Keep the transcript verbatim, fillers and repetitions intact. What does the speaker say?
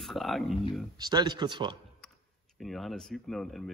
Fragen hier. Stell dich kurz vor. Ich bin Johannes Hübner und N B